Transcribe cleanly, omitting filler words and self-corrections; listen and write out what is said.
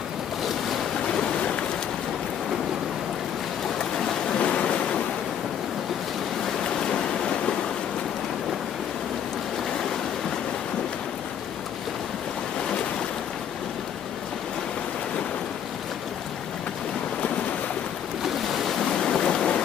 (no speech)